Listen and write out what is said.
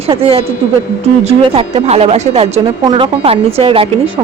সাথে যাতে জুড়ে থাকতে ভালোবাসে, তার জন্য কোনো রকম ফার্নিচার রাখেনি।